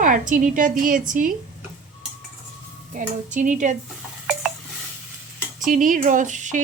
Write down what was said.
আর চিনিটা দিয়েছি কেন, চিনির রসে।